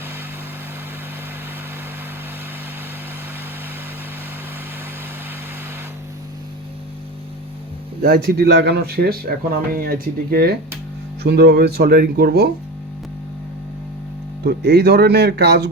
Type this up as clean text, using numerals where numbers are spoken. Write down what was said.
ICT লাগানো শেষ। এখন আমি আইসিটিকে সুন্দরভাবে সল্ডারিং করব। তো এই ধরনের কাজ।